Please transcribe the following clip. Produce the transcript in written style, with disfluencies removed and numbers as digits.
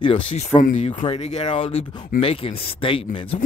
You know, she's from the Ukraine. They got all these making statements.